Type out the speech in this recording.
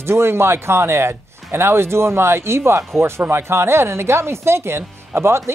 Doing my Con Ed, and I was doing my EVOC course for my Con Ed, and it got me thinking about the